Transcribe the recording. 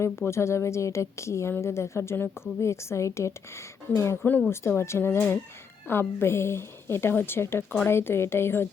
বোঝা যাবে যে এটা কি। আমি তো দেখার জন্য খুবই এক্সাইটেড, আমি এখনও বুঝতে পারছি না জানেন। আব্বে, এটা হচ্ছে একটা কড়াই, তো এটাই হচ্ছে।